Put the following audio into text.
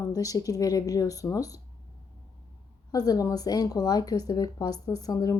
Şekil verebiliyorsunuz. Hazırlaması en kolay köstebek pasta sanırım.